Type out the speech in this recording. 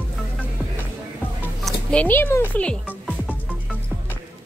लेनी है मूंगफली?